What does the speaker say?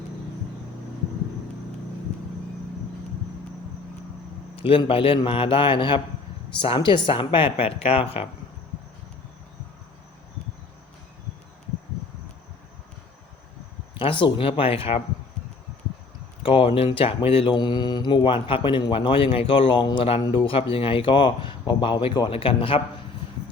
เลื่อนไปเลื่อนมาได้นะครับ373889ครับ 0เข้าไปครับ ก็เนื่องจากไม่ได้ลงเมื่อวานพักไป1วันเนาะยังไงก็ลองรันดูครับยังไงก็เบาๆไปก่อนแล้วกันนะครับ